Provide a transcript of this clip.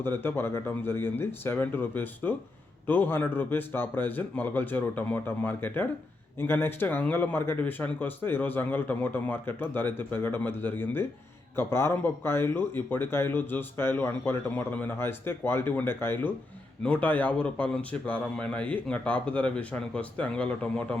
ధర అయితే పలకటం జరిగింది. ₹70 to ₹200 top price in Molakalacheruvu tomato market. ఇంకా నెక్స్ట్ అంగళ్ళ మార్కెట్ విషయానికి వస్తే, ఈరోజు అంగళ్ళ టమోటా మార్కెట్లో ధర అయితే పెరగడం అయితే జరిగింది. ఇక ప్రారంభ కాయలు, ఈ పొడి కాయలు, జ్యూస్ కాయలు, అన్క్వాలిటీ టమోటాలు మినహాయిస్తే క్వాలిటీ ఉండే కాయలు 150 రూపాయల నుంచి ప్రారంభమైనాయి. ఇంకా టాప్ ధర విషయానికి వస్తే అంగళ్ళ టమోటా.